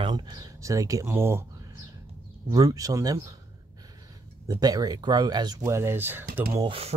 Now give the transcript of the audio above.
So they get more roots on them, the better it grow, as well as the more fruit.